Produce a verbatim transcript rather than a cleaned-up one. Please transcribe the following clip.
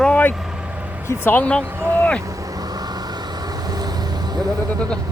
ร้อย ขีดสองน้องโอ้ย เดี๋ยวเดี๋ยวเดี๋ยวเดี๋ยว